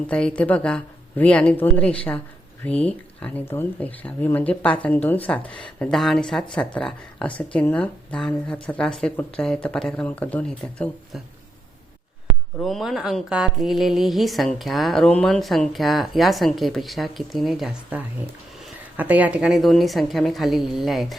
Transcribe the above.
तर इथे बघा, व्ही आणि दोन रेषा, व्ही आणि दोन रेषा, व्ही म्हणजे 5 आणि 2 7, 10 आणि 7 17 असं चिन्ह. 10 आणि 7 17 असले कुठचं आहे? तर पर्याय क्रमांक 2 हे त्याचं उत्तर. रोमन अंकात लिहिलेली ही संख्या रोमन संख्या या संख्येपेक्षा कितीने जास्त आहे? आता या ठिकाणी दोन्ही संख्या मी खाली लिहिलेल्या आहेत.